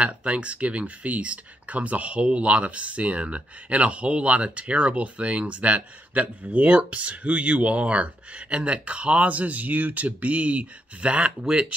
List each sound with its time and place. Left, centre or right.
0.0 s speech: right